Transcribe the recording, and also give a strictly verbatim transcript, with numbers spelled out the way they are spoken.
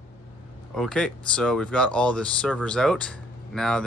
Okay, so we've got all the servers out. Now